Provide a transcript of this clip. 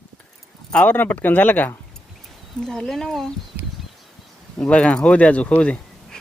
आवर ना पटकन, झालं का? झालं ना हो. बघा, हो दे अजून, हो दे.